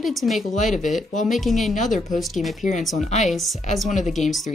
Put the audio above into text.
To make light of it while making another post-game appearance on ice as one of the game's three.